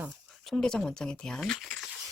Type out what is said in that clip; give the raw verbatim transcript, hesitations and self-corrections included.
총대장 원장에 대한.